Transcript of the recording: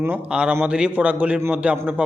আর আমাদের এই প্রোডাক্টগুলির মধ্যে আপনার।